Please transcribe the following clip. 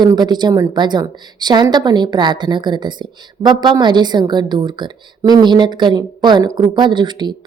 गणपतीच्या मंडपात जाऊन शांतपणे प्रार्थना करत असे, बाप्पा, माझे संकट दूर कर. मी मेहनत करीन, पण कृपादृष्टी.